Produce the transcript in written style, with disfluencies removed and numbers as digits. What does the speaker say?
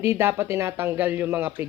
Hindi dapat tinatanggal yung mga